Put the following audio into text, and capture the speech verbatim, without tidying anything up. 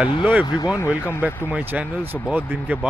Hello everyone, welcome back to my channel. So बहुत दिन के बाद।